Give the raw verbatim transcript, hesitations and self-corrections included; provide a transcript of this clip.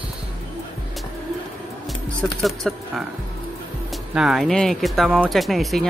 Set set set. Nah. Nah, ini kita mau cek nih isinya.